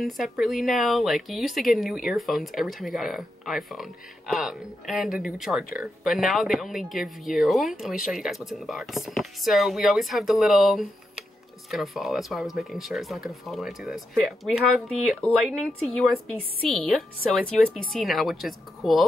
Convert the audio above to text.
Separately now. Like, you used to get new earphones every time you got an iPhone, and a new charger, but now they only give you, let me show you guys what's in the box. So we always have the little, it's gonna fall, that's why I was making sure it's not gonna fall when I do this. But yeah, we have the Lightning to USB-C, so it's USB-C now, which is cool.